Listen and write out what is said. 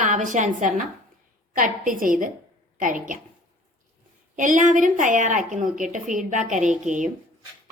ആവശ്യാനുസരണം കട്ട് ചെയ്ത് കഴിക്കാം. എല്ലാവരും തയ്യാറാക്കി നോക്കിയിട്ട് ഫീഡ്ബാക്ക് അറിയിക്കുകയും.